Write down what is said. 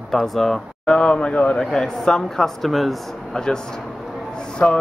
Buzzer. Oh my god, okay, some customers are just so